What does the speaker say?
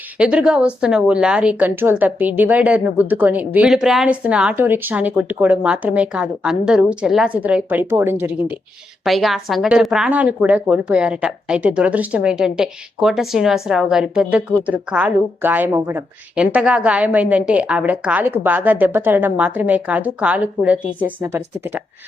ఎదురుగా వస్తున్న ఓ lorry control తప్పి డివైడర్ ను గుద్దుకొని వీళ్ళు ప్రయాణిస్తున్న ఆటో రిక్షాని కొట్టుకోవడం మాత్రమే కాదు, అందరూ చెల్లాచెదురై పడిపోవడం జరిగింది. పైగా ఆ సంఘటన ప్రాణాలు కూడా కోల్పోయారట. అయితే దురదృష్టం ఏంటంటే కోట శ్రీనివాసరావు గారి పెద్ద కూతురు కాలు గాయమవ్వడం. ఎంతగా గాయమైందంటే ఆవిడ కాలుకు బాగా దెబ్బ తగలడం మాత్రమే కాదు, కాలు కూడా తీసేసిన పరిస్థితిట.